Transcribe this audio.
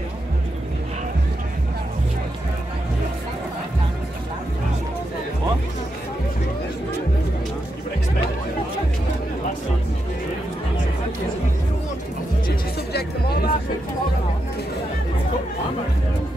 Subject.